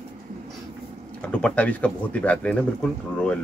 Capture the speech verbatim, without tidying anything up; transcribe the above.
और दुपट्टा भी इसका बहुत ही बेहतरीन है, बिल्कुल रॉयल।